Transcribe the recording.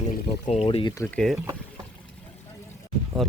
இந்த பக்கம் ஓடிக்கிட்டு இருக்கு.